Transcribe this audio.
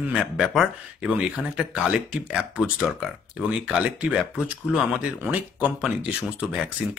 ব্যাপার এবং এখানে একটা কালেকটিভ অ্যাপ্রোচ দরকার। এবং এই কালেকটিভ অ্যাপ্রোচগুলো আমাদের অনেক কোম্পানি যে সমস্ত ভ্যাকসিন।